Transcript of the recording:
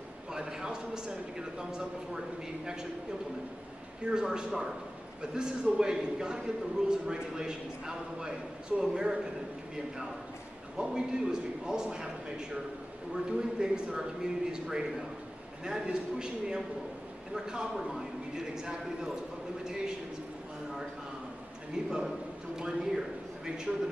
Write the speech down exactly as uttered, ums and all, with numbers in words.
by the House and the Senate to get a thumbs up before it can be actually implemented. Here's our start. But this is the way you've got to get the rules and regulations out of the way so America can be empowered. And what we do is we also have to make sure that we're doing things that our community is great about, and that is pushing the envelope. In our copper mine, we did exactly those, put limitations on our um, NEPA to one year and make sure that